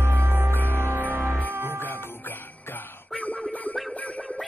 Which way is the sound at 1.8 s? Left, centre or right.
Left.